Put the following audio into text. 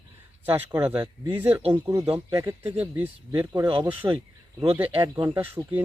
চাষ করা যায়। বীজের অঙ্কুরোদগম প্যাকেট থেকে বীজ বের করে অবশ্যই রোদে 1 ঘন্টা শুকিয়ে।